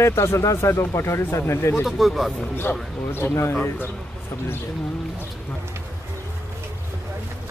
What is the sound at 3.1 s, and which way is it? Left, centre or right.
Speech, left.